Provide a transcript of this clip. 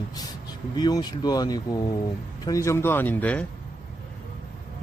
지금 미용실도 아니고 편의점도 아닌데.